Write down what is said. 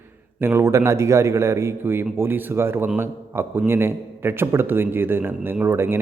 നിങ്ങൾ ഉടൻ അധികാരികളെ അറിയിക്കുകയും പോലീസുകാർ വന്ന് ആ കുഞ്ഞിനെ രക്ഷപ്പെടുത്തുകയും ചെയ്തതിന് നിങ്ങളോട് എങ്ങനെ